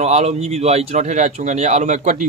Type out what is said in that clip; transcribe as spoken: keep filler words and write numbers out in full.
တော်အားလုံးမြည်ပြီးသွားပြီ။ကျွန်တော်ထည့်တဲ့ချုံကန်တွေအားလုံးပဲကွက်တီ။